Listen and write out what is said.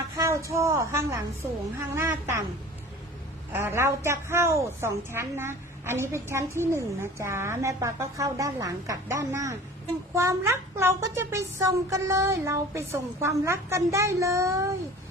เข้าช่อข้างหลังสูงข้างหน้าต่ำเราจะเข้าสองชั้นนะ อันนี้เป็นชั้นที่หนึ่งนะจ๊ะแม่ปลาก็เข้าด้านหลังกับด้านหน้าแห่งความรักเราก็จะไปส่งกันเลย เราไปส่งความรักกันได้เลย